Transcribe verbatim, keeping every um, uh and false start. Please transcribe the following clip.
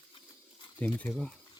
냄새가.